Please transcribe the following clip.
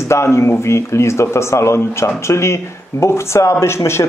Zdani, mówi list do Tesaloniczan. Czyli Bóg chce, abyśmy się